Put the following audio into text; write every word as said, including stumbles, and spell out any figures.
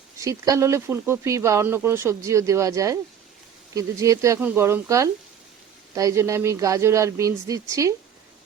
শীতকাল হলে ফুলকপি বা অন্য কোনো সবজিও দেওয়া যায়, কিন্তু যেহেতু এখন গরমকাল তাই জন্য আমি গাজর আর বিনস দিচ্ছি।